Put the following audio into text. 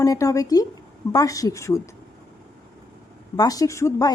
এটা হবে কি? বার্ষিক সুদ। বার্ষিক সুদ বা।